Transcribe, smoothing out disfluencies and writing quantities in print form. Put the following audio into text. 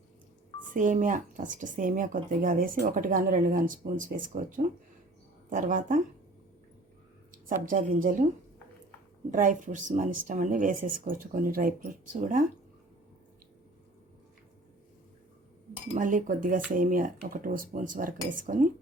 సేమియా ఫస్ట్ సేమియా కొద్దిగా వేసి ఒకటి కానీ రెండు కానీ స్పూన్స్ వేసుకోవచ్చు. తర్వాత సబ్జా గింజలు, డ్రై ఫ్రూట్స్ మన ఇష్టం అండి, వేసేసుకోవచ్చు కొన్ని డ్రై ఫ్రూట్స్ కూడా. మళ్ళీ కొద్దిగా సేమియా ఒక 2 స్పూన్స్ వరకు వేసుకొని.